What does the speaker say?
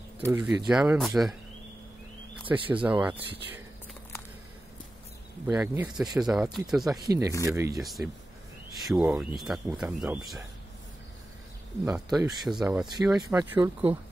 To już wiedziałem, że chce się załatwić. Bo jak nie chce się załatwić, to za Chiny nie wyjdzie z tej siłowni. Tak mu tam dobrze. No, to już się załatwiłeś, Maciulku.